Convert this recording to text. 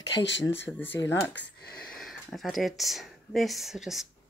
Applications for the Zulux. I've added this, I just